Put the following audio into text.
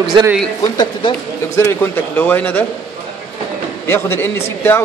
Auxiliary contact ده، ال auxiliary contact اللي هو هنا ده بياخد ال NC بتاعه.